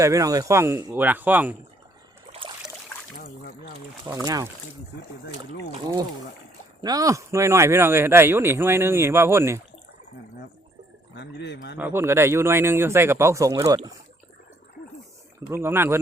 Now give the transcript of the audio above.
พี่น้องเอ้ยคว้างโอ้นะคว้าง เงาอยู่ครับเงาอยู่ คว้างเงา นี่กี่สุดจะได้เป็นโล โอ้ โลละ เนาะหน่วยหน่อยพี่น้องเอ้ยได้อยู่นี่หน่วยหนึงนี่ว่าพ่นนี่ นั่นครับมันอยู่ดิมัน ว่าพ่นก็ได้อยู่หน่วยหนึงอยู่ใส่กระเป๋าส่งไว้รถลุงกำนันเพิ่น